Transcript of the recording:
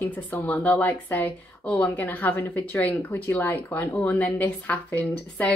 To someone, they'll like say, oh, I'm gonna have another drink, would you like one? Oh, and then this happened. So